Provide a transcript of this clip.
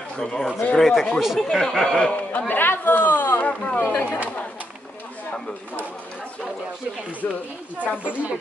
It's great acoustic. Bravo! It's unbelievable.